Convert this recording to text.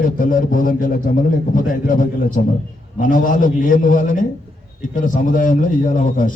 తెల్లారి బోధనకి వెళ్ళొచ్చామని, లేకపోతే హైదరాబాద్కి వెళ్ళొచ్చామని. మన వాళ్ళకి లేని వాళ్ళని ఇక్కడ సముదాయంలో ఇవ్వాలి అవకాశం.